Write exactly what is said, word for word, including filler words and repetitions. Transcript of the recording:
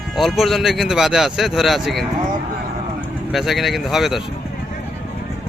অল্পর জন্য কিন্তু বাদে আছে, ধরে আছে কিন্তু, বেচা কিনা কিন্তু হবে দর্শক।